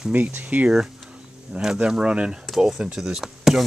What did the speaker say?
Meet here, and I have them running both into this